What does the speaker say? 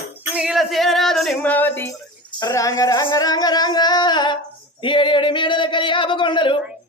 నీలసేనరాజు నిమ్మావతి రాంగ రాంగ రాంగ రాంగ ఏడేడు మేడల కలియాప కొండలు.